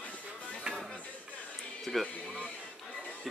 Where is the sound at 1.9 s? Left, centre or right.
Centre.